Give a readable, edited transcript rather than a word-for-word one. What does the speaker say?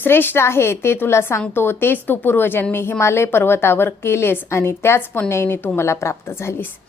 श्रेष्ठ आहे ते तुला सांगतो. तेच तू पूर्वजन्मी हिमालय पर्वतावर केलेस आणि त्याच पुण्याईने तू मला प्राप्त झालीस.